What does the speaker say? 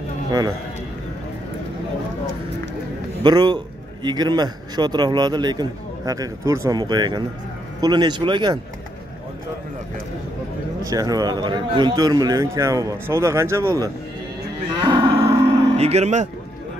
Mana. 1.20 shu atroflarda, lekin haqiqiy 4 so'm qo'y ekanda. Puli nechi pul ekan? 14 million. Jonivorni qarang. 14 million kami bor. Savdo qancha bo'ldi? 20.